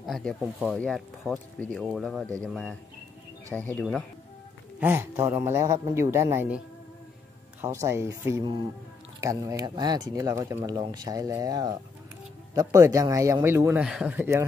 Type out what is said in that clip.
เดี๋ยวผมขออนุญาตโพสต์วิดีโอแล้วก็เดี๋ยวจะมา ใช้ให้ดูเนาะ ถอดออกมาแล้วครับมันอยู่ด้านในนี้ เขาใส่ฟิล์มกันไว้ครับทีนี้เราก็จะมาลองใช้แล้ว แล้วเปิดยังไงยังไม่รู้นะยัง